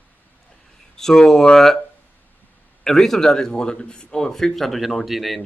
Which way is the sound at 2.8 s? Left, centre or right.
Centre.